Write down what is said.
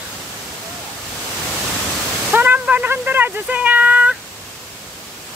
손 한번 흔들어 주세요.